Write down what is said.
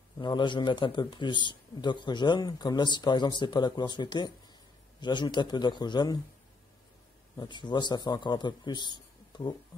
Alors là, je vais mettre un peu plus d'ocre jaune. Comme là, si par exemple c'est pas la couleur souhaitée, j'ajoute un peu d'ocre jaune. Là, tu vois, ça fait encore un peu plus peau.